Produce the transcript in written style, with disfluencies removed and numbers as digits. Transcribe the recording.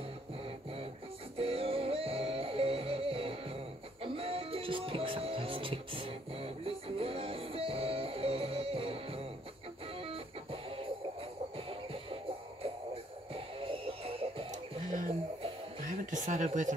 Just picks up those tips. I haven't decided whether